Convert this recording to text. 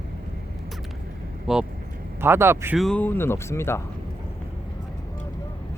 뭐 바다 view는 없습니다.